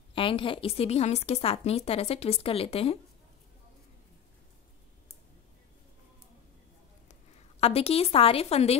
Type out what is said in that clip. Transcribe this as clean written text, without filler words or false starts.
And है इसे भी हम इसके साथ में इस तरह से ट्विस्ट कर लेते हैं। अब देखिए ये सारे फंदे